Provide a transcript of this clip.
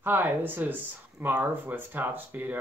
Hi, this is Marv with TopSpeed